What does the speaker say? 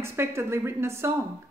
Unexpectedly written a song.